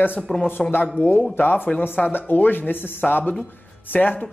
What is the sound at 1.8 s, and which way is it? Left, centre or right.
A woman's voice, left.